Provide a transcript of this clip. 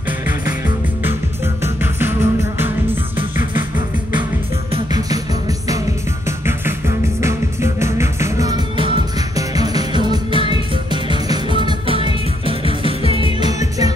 Sorrow in her eyes, she should not often lie. How could she ever say that her friends won't be there? It's a long walk on a cold night. I don't wanna fight.